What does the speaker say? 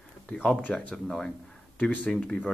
the object of knowing, do seem to be very